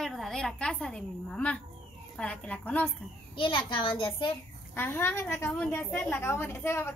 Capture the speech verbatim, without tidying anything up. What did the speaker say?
Verdadera casa de mi mamá, para que la conozcan. Y la acaban de hacer. Ajá, la acabamos de hacer, la acabamos de hacer.